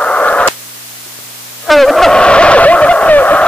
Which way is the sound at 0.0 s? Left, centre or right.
Left.